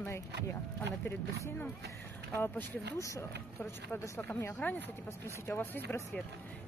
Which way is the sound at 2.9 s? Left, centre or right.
Left.